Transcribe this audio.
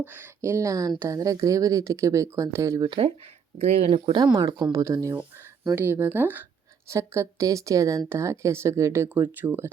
ಇಲ್ಲ ಅಂತಂದರೆ ಗ್ರೇವಿ ರೀತಿಗೆ ಬೇಕು ಅಂತ ಹೇಳಿಬಿಟ್ರೆ ಗ್ರೇವಿನೂ ಕೂಡ ಮಾಡ್ಕೊಬೋದು ನೀವು. ನೋಡಿ, ಇವಾಗ ಸಖತ್ ಟೇಸ್ಟಿಯಾದಂತಹ ಕೆಸುಗೆಡ್ಡೆ ಗೊಜ್ಜು.